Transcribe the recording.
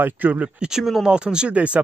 Layiq görülüb. 2016-cı ildə isə.